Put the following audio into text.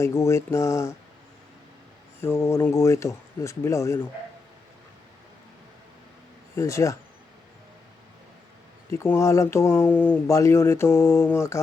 May guhit na, yung anong guhit to. Yung sa kabila, oh, yan oh. Yan siya. Di ko nga alam to ang value nito, mga.